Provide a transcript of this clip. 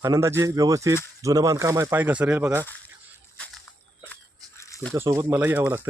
आनंदाचे व्यवस्थित जुनं बांधकाम आहे, पाय घसरेल बघा. तुमच्यासोबत मला यावं लागतं.